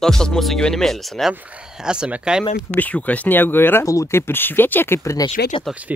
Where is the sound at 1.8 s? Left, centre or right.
Centre.